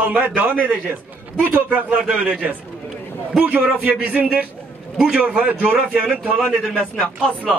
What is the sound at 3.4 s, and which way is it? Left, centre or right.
A man's voice, right.